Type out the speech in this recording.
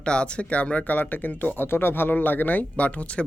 আছে, ক্যামেরার কালারটা কিন্তু অতটা ভালো লাগে নাই, বাট হচ্ছে।